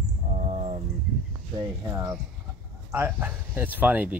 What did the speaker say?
They have, it's funny.